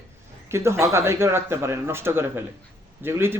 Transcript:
কিন্তু হক আদায় করে রাখতে পারে না, নষ্ট করে ফেলে, যেগুলো।